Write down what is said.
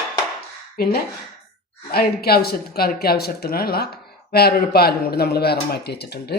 പിന്നെ അതിലേക്ക് കറിക്ക് ആവശ്യത്തിനുള്ള വേറൊരു പാലും കൂടി നമ്മൾ വേറെ മാറ്റി വെച്ചിട്ടുണ്ട്.